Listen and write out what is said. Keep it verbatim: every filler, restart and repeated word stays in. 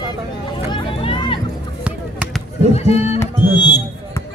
Fifteen thirteen.